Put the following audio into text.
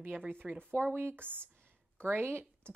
Maybe every 3 to 4 weeks. Great.